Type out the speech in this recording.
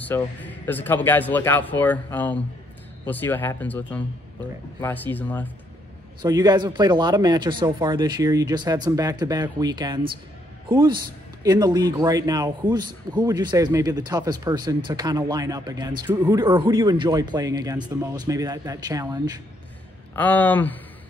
So there's a couple guys to look out for. We'll see what happens with them. But last season left. So you guys have played a lot of matches so far this year. You just had some back-to-back weekends. Who's in the league right now? Who would you say is maybe the toughest person to kind of line up against? Who do you enjoy playing against the most? Maybe that challenge.